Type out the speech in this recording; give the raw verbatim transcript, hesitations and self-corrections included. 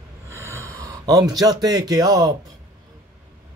हम चाहते हैं कि आप।